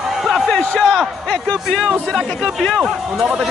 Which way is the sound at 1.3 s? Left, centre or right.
Centre.